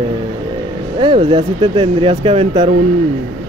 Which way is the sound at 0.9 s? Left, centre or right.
Right.